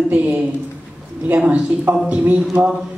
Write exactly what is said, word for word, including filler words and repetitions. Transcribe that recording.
De, digamos así, optimismo.